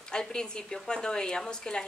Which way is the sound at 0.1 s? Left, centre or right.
Centre.